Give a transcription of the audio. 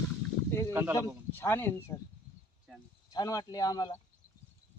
एकदम छान आहे ना सर. छान. छान वाटले आम्हाला.